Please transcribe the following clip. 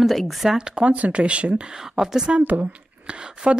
The exact concentration of the sample. For